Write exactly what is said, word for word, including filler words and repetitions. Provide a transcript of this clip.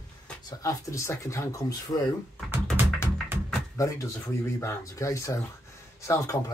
So after the second hand comes through, then it does the three rebounds, okay? So sounds complex.